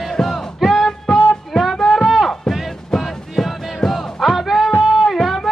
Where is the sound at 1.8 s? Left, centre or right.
Centre.